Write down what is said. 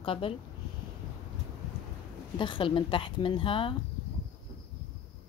قبل. ندخل من تحت منها.